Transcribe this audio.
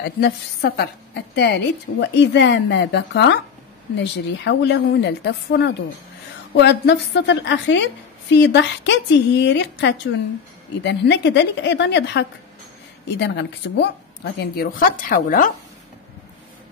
عندنا في السطر الثالث وإذا ما بكى نجري حوله نلتف وندور. وعندنا في السطر الأخير في ضحكته رقة. إذا هنا كذلك أيضا يضحك. إذا غنكتبو، غادي نديرو خط حوله.